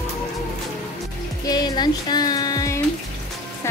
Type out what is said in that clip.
Okay, lunchtime!